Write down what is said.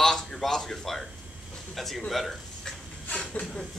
Your boss will get fired. That's even better.